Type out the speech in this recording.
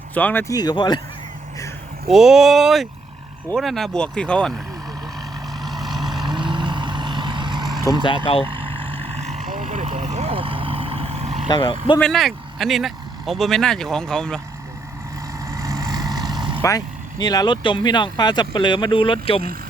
2 นาทีก็พอแล้ว โอ้ย โอ้นั่นนะบวกที่เขาอ่ะ สมสาเก่า เขาไม่ได้บอกว่า จักแล้วบ่แม่นหน้าอันนี้นะอ๋อบ่แม่นหน้าเจ้าของเขาแม่นบ่ ไป นี่ล่ะรถจมพี่น้อง พาสับเปลือมาดูรถจม